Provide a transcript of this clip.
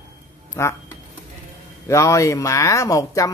Đó. Rồi mã 100.